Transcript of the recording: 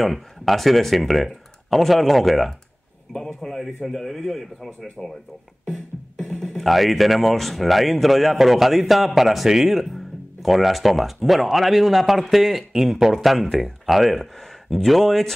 Así de simple. Vamos a ver cómo queda. Vamos con la edición ya de vídeo y empezamos en este momento. Ahí tenemos la intro ya colocadita para seguir con las tomas. Bueno, ahora viene una parte importante. A ver, yo he hecho